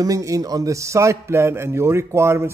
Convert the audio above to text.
Zooming in on the site plan and your requirements.